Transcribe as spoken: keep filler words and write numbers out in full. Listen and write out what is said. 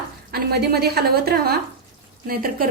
आणि मध्ये मध्ये हलवत राहा, नाहीतर कर.